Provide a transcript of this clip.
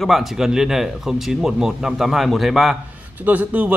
Các bạn chỉ cần liên hệ 0911 582 123, chúng tôi sẽ tư vấn.